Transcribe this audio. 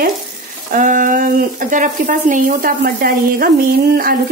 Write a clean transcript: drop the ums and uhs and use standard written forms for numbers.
अगर आपके पास नहीं हो तो आप मत डालिएगा। मेन आलू के।